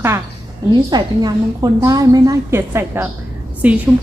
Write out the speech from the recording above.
ค่ะ อันนี้ใส่เป็นงานมงคลได้ไม่น่าเกลียดใส่กับสีชม